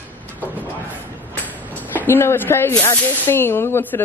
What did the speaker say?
You know, it's crazy. I just seen when we went to the